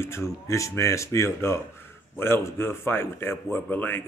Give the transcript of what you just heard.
YouTube, this man Spill Dog. Well, that was a good fight with that boy Berlanga.